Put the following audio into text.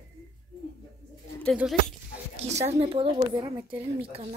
Entonces, quizás me puedo volver a meter en mi canal.